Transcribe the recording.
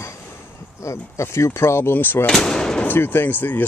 A few problems, well, a few things that you